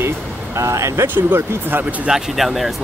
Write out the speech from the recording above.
And eventually we go to Pizza Hut, which is actually down there as well.